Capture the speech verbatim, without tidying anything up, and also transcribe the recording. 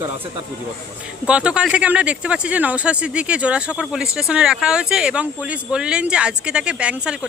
আছে তার প্রতিবাদ করা। গতকাল থেকে আমরা দেখতে পাচ্ছি যে নওশাদ সিদ্দিকীকে জোড়াসাঁকোর পুলিশ স্টেশনে রাখা হয়েছে এবং পুলিশ বললেন যে আজকে তাকে ব্যাঙ্কশাল।